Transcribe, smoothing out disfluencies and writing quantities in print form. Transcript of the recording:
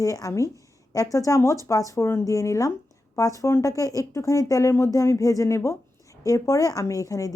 আমি 1 চা চামচ পাঁচফোড়ন দিয়ে নিলাম। পাঁচফোড়নটাকে একটুখানি তেলের মধ্যে আমি ভেজে নেব। এরপরে আমি এখানে